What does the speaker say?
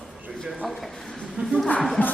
Życie. Okej. Słuchajcie.